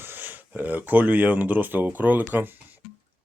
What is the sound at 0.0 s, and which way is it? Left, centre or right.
Speech, right.